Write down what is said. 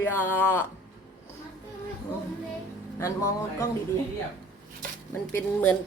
อ่ะ หันมองกล้องดีๆ มันเป็นเหมือน